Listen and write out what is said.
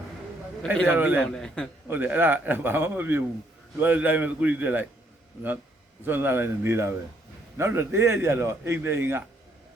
အဲ့ဒါတော့လေဟုတ်တယ်အဲ့ဒါဘာမှမဖြစ်ဘူး။သူကလည်းတိုင်းပဲကုရီတက်လိုက်နော်ဆွမ်းစားလိုက်နေတာပဲ။နောက်တော့တည့်ရကြတော့အိမ်တိမ်က